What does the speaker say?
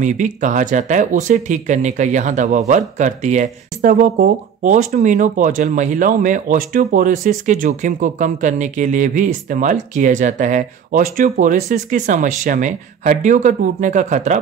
भी कहा जाता है, उसे ठीक करने का यह दवा वर्क करती है। इस दवा को पोस्ट मीनोपॉजल महिलाओं में ऑस्टियोपोरोसिस के जोखिम को कम करने के लिए भी इस्तेमाल किया जाता है। ऑस्टियोपोरोसिस की समस्या में हड्डियों का टूटने का खतरा